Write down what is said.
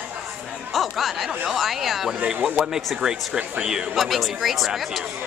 Oh God, I don't know. What makes a great script for you? What really grabs you?